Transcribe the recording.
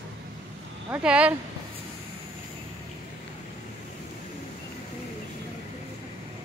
Hotel.